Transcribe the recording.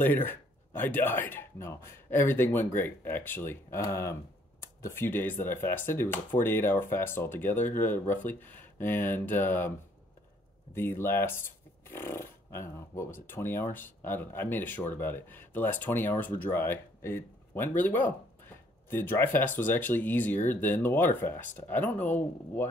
Later, I died. No, everything went great, actually. The few days that I fasted, it was a 48-hour fast altogether, roughly. And the last, I don't know, what was it, 20 hours? I don't know. I made a short about it. The last 20 hours were dry. It went really well. The dry fast was actually easier than the water fast. I don't know why.